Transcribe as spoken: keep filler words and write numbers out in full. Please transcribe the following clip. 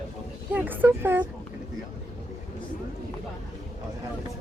Jak super!